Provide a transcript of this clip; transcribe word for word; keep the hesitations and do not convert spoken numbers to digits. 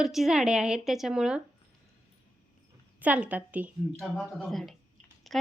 ची झाडे आहेत, त्याच्यामुळं चालतात ती हम्म, थांब आता जाऊ. झाडे. काय?